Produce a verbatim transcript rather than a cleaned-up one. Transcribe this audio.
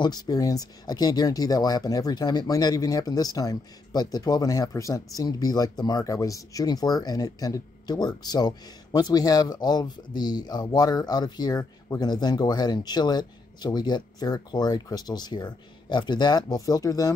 Experience. I can't guarantee that will happen every time. It might not even happen this time, but the twelve and a half percent seemed to be like the mark I was shooting for, and it tended to work. So once we have all of the uh, water out of here, we're gonna then go ahead and chill it so we get ferric chloride crystals here. After that, we'll filter them.